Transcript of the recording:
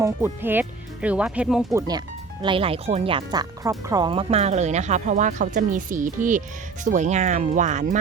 มงกุฎเพชรหรือว่าเพชรมงกุฎเนี่ยหลาย ๆ คนอยากจะครอบครองมาก ๆ เลยนะคะ เพราะว่าเขาจะมีสีที่สวยงามหวาน